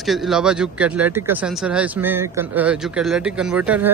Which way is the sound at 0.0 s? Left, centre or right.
Centre.